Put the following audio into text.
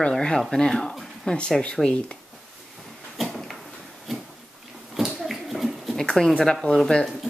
Brother helping out. That's so sweet. It cleans it up a little bit.